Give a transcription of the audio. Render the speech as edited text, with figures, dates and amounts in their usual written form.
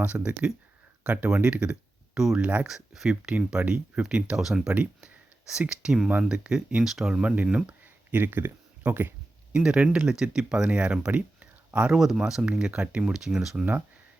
மாதத்துக்கு கட்ட வேண்டி இருக்குது. 2,15,000 படி 15,000 படி 60 மந்த்துக்கு இன்ஸ்டால்மெண்ட் இன்னும் இருக்குது. ஓகே, இந்த 2,15,000 படி 60 மாதம் நீங்கள் கட்டி முடிச்சிங்கன்னு சொன்னால்.